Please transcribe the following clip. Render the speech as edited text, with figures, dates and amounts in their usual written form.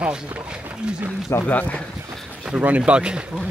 Love that. The running bug.